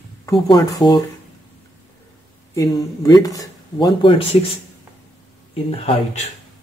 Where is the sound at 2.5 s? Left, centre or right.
Centre.